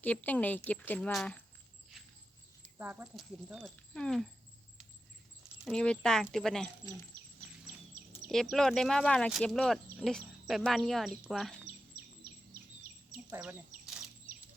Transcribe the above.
เก็บจังไดเก็บจนว่า ตากว่าจะกินก็ อันนี้ไปตากติบัดเนี่ย เก็บโลดได้มาบ้านละเก็บโลดได้ไปบ้านย่อดีกว่า ไปวันนี้